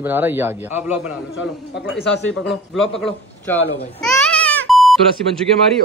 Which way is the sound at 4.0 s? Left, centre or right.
Centre.